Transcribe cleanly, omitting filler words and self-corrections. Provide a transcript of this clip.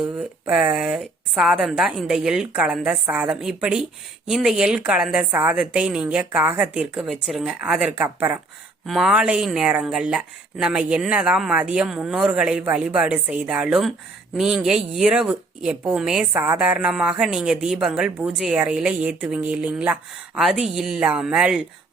சாதம் தான் இந்த எள் கலந்த சாதம். இப்படி இந்த எள் கலந்த சாதத்தை நீங்கள் காகத்திற்கு வச்சிருங்க. அதற்கப்புறம் மாலை நேரங்களில் நம்ம என்னதான் மதியம் முன்னோர்களை வழிபாடு செய்தாலும் நீங்கள் இரவு எப்பவுமே சாதாரணமாக நீங்கள் தீபங்கள் பூஜை அறையில் ஏற்றுவீங்க இல்லைங்களா? அது இல்லாமல்